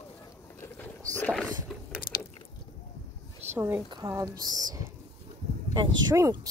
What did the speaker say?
Stuff. So many crabs and shrimp.